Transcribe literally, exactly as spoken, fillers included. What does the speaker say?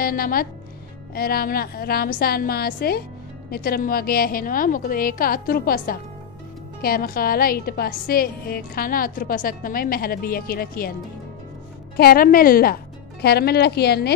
නමත් රාමසාන් මාසේ නිතරම වගේ ඇහෙනවා. මොකද ඒක අතුරුපසක්. කෑම කාලා ඊට පස්සේ කන අතුරුපසක් තමයි මැහැලබිය කියලා කියන්නේ. කැරමෙල්ලා. කැරමෙල්ලා කියන්නේ.